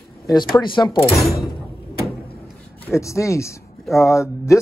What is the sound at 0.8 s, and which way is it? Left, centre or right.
Speech, left.